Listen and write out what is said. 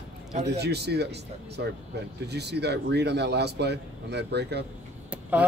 And did you see that? Sorry, Ben. Did you see that read on that last play, on that breakup?